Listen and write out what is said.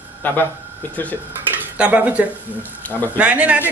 Tambah pijer sih. Tambah pijer. Tambah. Nah, ini nanti.